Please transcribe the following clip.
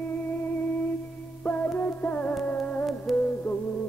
पर सब्ज़।